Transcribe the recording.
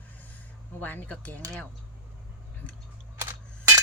เมื่อวานนี้ก็แกงแล้ว